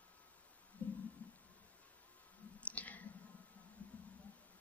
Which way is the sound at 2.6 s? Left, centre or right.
Left.